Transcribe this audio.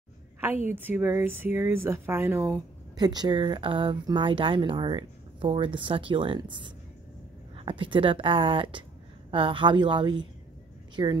Hi YouTubers, here's a final picture of my diamond art for the succulents. I picked it up at Hobby Lobby here in